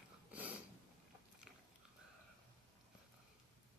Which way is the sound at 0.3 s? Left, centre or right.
Centre.